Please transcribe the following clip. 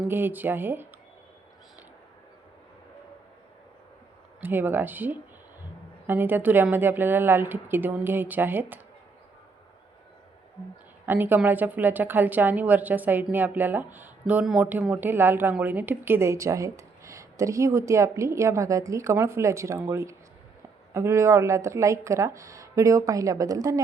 घ्यायची आहे. हे बघा अशी. आणि त्या तुऱ्यामध्ये आपल्याला लाल ठिपके देऊन घ्यायचे आहेत. आणि कमळाच्या फुलाच्या खालच्या आणि वरच्या साईडने आपल्याला दोन मोठे मोठे लाल रांगोळीने ठिपके द्यायचे आहेत. तर ही होती आपली या भागातली कमळ फुलाची रांगोळी. व्हिडिओ आवडला तर लाईक करा. व्हिडिओ पाहिल्याबद्दल धन्यवाद.